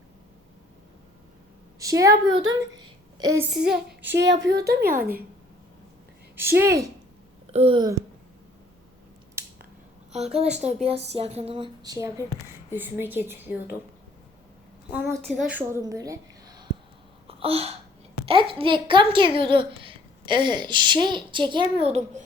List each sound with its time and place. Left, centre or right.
1.8 s a woman's voice: centre
2.5 s a sound: centre
3.5 s child singing: centre
4.2 s a woman's voice: right
6.3 s a woman's voice: centre
10.1 s a woman's voice: right; by 13.7 s centre
15.4 s a woman's voice: centre
17.2 s a sound: right
18.3 s a woman's voice: right